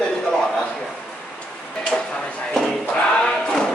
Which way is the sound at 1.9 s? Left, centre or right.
Centre.